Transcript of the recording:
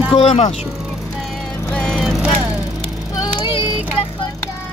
קורה משהו. הוא ייקח אותה.